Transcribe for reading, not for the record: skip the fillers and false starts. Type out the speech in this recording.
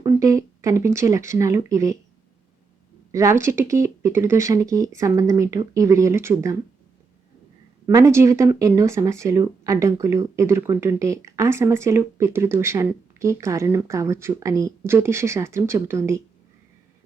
ఉంటే కనిపించే లక్షణాలు ఇవే. రావి చెట్టుకి పితృదోషానికి సంబంధం ఏంటో ఈ వీడియోలో చూద్దాం. మన జీవితం ఎన్నో సమస్యలు, అడ్డంకులు ఎదుర్కొంటుంటే ఆ సమస్యలు పితృదోషానికి కారణం కావచ్చు అని జ్యోతిష శాస్త్రం చెబుతోంది.